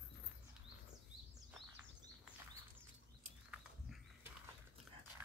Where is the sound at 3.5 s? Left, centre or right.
Centre.